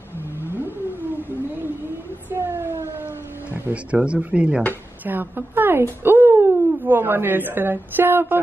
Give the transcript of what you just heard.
Que delícia! Tá gostoso, filha? Tchau, papai. Voou uma néspera. Tchau, papai.